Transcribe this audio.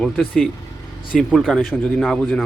বলতেছি simple connection, যদি না বুঝেন।